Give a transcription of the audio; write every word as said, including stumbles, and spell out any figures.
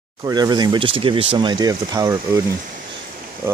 Record everything, but just to give you some idea of the power of Odin.